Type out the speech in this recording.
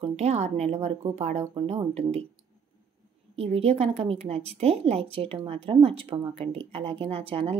6 నెలల వరకు పాడవకుండా ఉంటుంది. ఈ వీడియో కనుక మీకు నచ్చితే లైక్ చేయటం మాత్రం మర్చిపోమాకండి. అలాగే నా ఛానల్.